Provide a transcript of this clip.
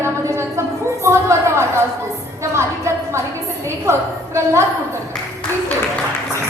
मध्ये त्यांचा खूप महत्वाचा वाटा असतो, त्या मालिकेचे लेखक प्रल्हाद कुडतरकर, प्लीज.